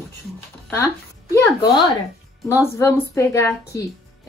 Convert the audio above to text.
Último, tá? E agora, nós vamos pegar aqui.